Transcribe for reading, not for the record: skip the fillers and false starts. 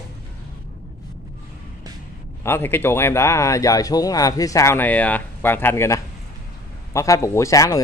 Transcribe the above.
Đó thì cái chuồng em đã dời xuống phía sau này hoàn thành rồi nè. Mất hết một buổi sáng luôn.